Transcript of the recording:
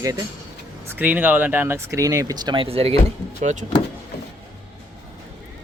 అయితే స్క్రీన్ కావాలంటే అన్నకు స్క్రీన్ వేయించడం అయితే జరిగింది, చూడొచ్చు.